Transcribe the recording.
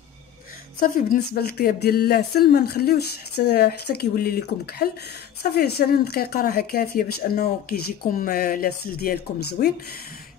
صافي بالنسبة للطياب ديال العسل ما نخليوش حتى كيولي لكم كحل. صافي 20 دقيقة راها كافيه باش انه كيجيكم العسل ديالكم زوين.